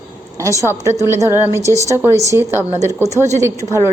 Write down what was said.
সবটা তুলে ধরার আমি চেষ্টা করেছি। তো আপনাদের কোথাও যদি একটু ভালো